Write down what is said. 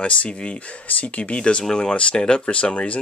My CQB doesn't really want to stand up for some reason.